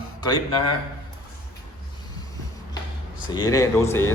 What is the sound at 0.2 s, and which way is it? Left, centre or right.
Speech, centre.